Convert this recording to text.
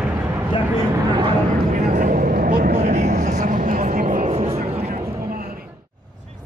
Ďakujem chalanom, ktorí nás podporili za samotného tímu a ktorí nám tu pomáhali.